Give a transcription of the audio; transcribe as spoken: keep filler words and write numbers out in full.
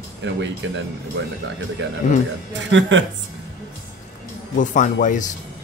In a week, and then it won't look that good again ever Mm-hmm. again. We'll find ways.